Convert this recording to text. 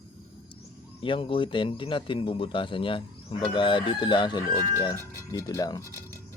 Yung guhit na yan, hindi natin bubutasan yan. Kumbaga dito lang sa loob yan. Dito lang.